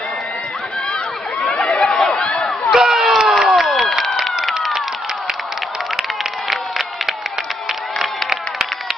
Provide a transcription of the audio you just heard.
Gol!